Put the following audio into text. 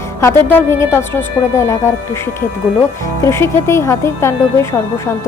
হাতির দল ভেঙে তছনছ করে দেয় এলাকার কৃষিক্ষেতগুলো। কৃষিক্ষেতেই হাতির তাণ্ডবে সর্বশান্ত।